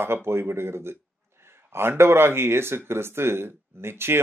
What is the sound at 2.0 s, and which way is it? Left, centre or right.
Speech, right.